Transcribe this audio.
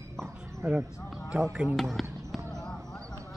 I don't talk anymore.